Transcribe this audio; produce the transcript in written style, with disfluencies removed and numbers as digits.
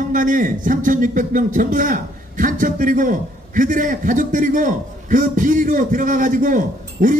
선관위 3,600명 전부 다 간첩들이고 그들의 가족들이고 그 비리로 들어가가지고 우리.